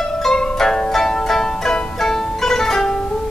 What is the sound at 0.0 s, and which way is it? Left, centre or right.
Music, centre.